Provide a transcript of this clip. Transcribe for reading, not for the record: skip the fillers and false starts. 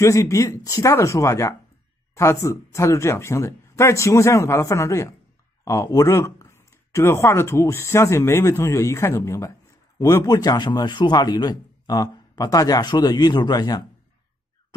学习比其他的书法家，他的字他就是这样平的，但是启功先生把它翻成这样啊，我这个画的图，相信每一位同学一看就明白。我也不讲什么书法理论啊，把大家说的晕头转向。